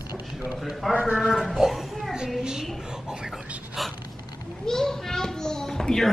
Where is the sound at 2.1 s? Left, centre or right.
Centre.